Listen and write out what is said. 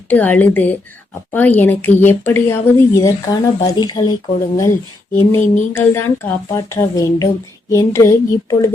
அழுது, அப்பா எனக்கு எப்படியாவது இதற்கான பதில்களை கொடுங்கள், என்னை நீங்கள்தான் காப்பாற்ற வேண்டும் என்று இப்பொழுது.